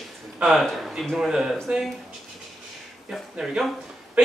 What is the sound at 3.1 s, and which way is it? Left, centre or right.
Speech, centre.